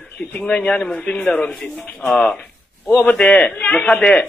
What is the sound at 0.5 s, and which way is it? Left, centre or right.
Speech, centre.